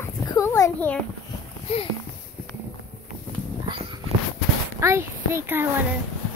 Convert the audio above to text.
It's cool in here. I think I want to.